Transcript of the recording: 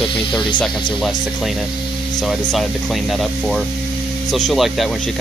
Took me 30 seconds or less to clean it, so I decided to clean that up for her. So she'll like that when she